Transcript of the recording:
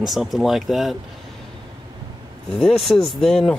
Something like that. This is then